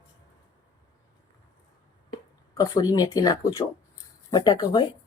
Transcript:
કસૂરી મેથી નાખું છું. બટાકા હોય.